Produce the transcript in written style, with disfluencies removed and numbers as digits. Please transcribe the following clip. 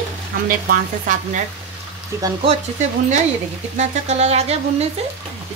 हमने 5 से 7 minute chicken को अच्छे से भून लिया। ये देखिए कितना अच्छा कलर आ गया भूनने से।